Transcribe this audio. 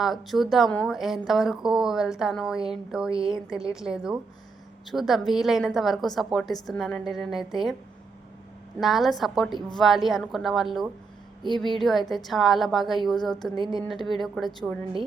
చూద్దాము ఎంతవరకు వెళ్తానో ఏంటో ఏం తెలియట్లేదు. చూద్దాం, వీలైనంత వరకు సపోర్ట్ ఇస్తున్నానండి నేనైతే. నాలా సపోర్ట్ ఇవ్వాలి అనుకున్న వాళ్ళు ఈ వీడియో అయితే చాలా బాగా యూజ్ అవుతుంది. నిన్నటి వీడియో కూడా చూడండి.